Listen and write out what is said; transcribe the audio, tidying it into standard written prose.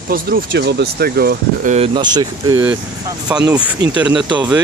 Pozdrówcie wobec tego naszych fanów internetowych.